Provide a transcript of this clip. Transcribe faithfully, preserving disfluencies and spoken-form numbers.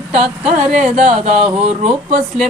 टाका रे दादा हो, रोपसले.